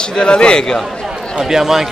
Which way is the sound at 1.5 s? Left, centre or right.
Centre.